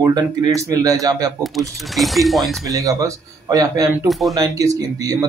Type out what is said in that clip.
Golden crates मिल रहा है जहाँ पे आपको कुछ TP coins मिलेगा बस। और यहाँ पे M249 की स्किन दी है।